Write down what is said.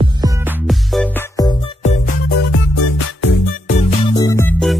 (no speech)